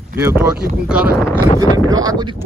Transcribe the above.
Eu tô aqui com um cara que vende a melhor água de coco.